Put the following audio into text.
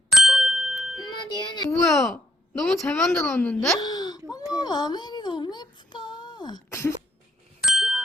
엄마 니은아. 뭐야? 너무 잘 만들었는데? 어머, 마멜이 너무 예쁘다.